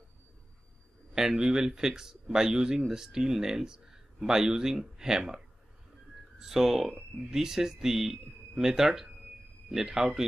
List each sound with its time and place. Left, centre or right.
1.1 s speech: centre
6.4 s speech: centre